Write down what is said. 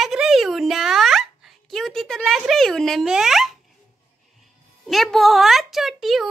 लग रही हूँ ना? क्यूटी तो लग रही हूँ ना मैं बहुत छोटी हूँ।